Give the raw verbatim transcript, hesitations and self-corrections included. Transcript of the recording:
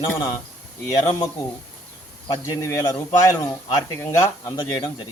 దినమున ఈ ఎర్రమ్మకు పద్దెనిమిది వేల రూపాయలను ఆర్థికంగా అందజేయడం జరిగింది.